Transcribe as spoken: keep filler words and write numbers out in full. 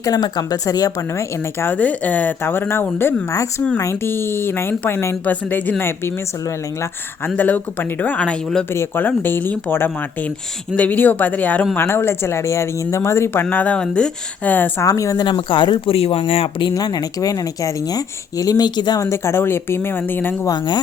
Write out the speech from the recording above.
கிழமை கம்பல்சரியாக பண்ணுவேன். என்னைக்காவது தவறுனா உண்டு. Maximum ninety nine point nine percentage நான் எப்பயுமே சொல்லுவேன் இல்லைங்களா, அந்தளவுக்கு பண்ணிவிடுவேன். ஆனால் இவ்வளோ பெரிய கோலம் டெய்லியும் போட மாட்டேன். இந்த வீடியோவை பார்த்துட்டு யாரும் மன உளைச்சல் அடையாதீங்க. இந்த மாதிரி பண்ணாதான் வந்து சாமி வந்து நமக்கு அருள் புரிவாங்க அப்படின்லாம் நினைக்கவே நினைக்காதீங்க. எளிமைக்கு தான் வந்து கடவுள் எப்பயுமே வந்து இணங்குவாங்க.